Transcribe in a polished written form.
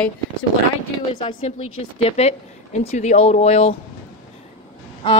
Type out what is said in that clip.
So what I do is I simply just dip it into the old oil.